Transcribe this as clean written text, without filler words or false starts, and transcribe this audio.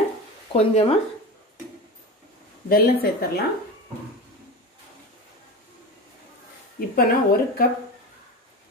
கொஞ்சமாக வெல்லம் சேர்த்துடலாம். இப்போ நான் 1 கப்